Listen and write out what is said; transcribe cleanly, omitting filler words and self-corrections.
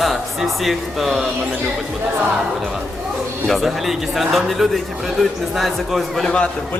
Так, всі-всі, хто мене любить, будуть за мене вболівати. Добре. Взагалі, якісь рандомні люди, які прийдуть, не знають, за когось вболівати.